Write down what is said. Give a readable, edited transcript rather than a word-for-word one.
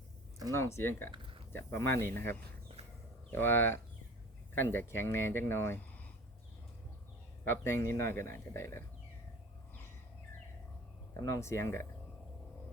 ทำนองเสียงก็จะประมาณนี้นะครับ แต่ว่า ขั้นจะแข็งแน่จักหน่อย ปรับแต่งนิดหน่อยก็น่าจะได้แล้ว ทำนองเสียงก็